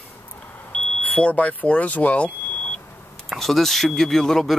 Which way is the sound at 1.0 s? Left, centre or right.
Left.